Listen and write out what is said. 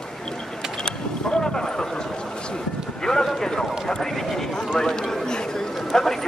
その中の一つ、茨城県の百里道に存在する百里。